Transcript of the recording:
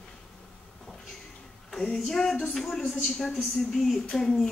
Я дозволю зачитати собі певні.